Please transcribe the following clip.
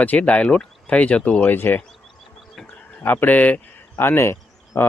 પછી ડાયલ્યુટ થઈ જતું હોય છે. આપણે આને.